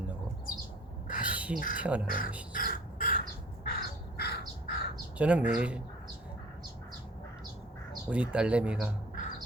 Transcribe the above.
다시 태어나는 것이죠. 저는 매일 우리 딸내미가